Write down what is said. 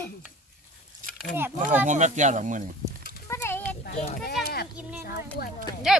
แซ่บ บ่เข้าฮ่มแม่เกียดอกมื้อนี้ บ่ได้เฮ็ดเอง คือจังกินแน่นอน ยาย